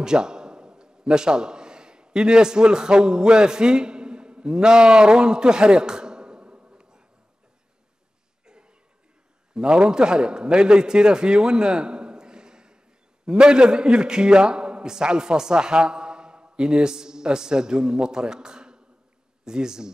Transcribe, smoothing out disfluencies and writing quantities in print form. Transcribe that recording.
ما شاء الله. Ini-as: والخواف نار تحرق. نار تحرق. Ma yella yettiri ɣef yiwen, ma yella d Ilkiya, yesɛa lfaṣaḥa, ini-as: أسد مطرق. D izem.